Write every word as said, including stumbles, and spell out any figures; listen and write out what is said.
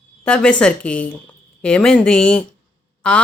తవ్వేసరికి ఏమైంది? ఆ.